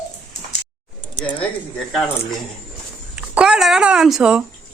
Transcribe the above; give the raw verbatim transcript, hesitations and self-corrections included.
কয়টা কাঁঠাল আনছো?